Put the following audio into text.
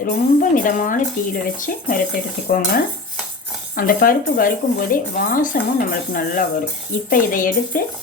ரொம்ப மிதமான தீயில வச்சு வறுத்து எடுத்துக்கோங்க. அந்த பருப்பு வறுக்கும் போதே வாசமும் நம்மளுக்கு நல்லா வரும். இப்போ இதை எடுத்து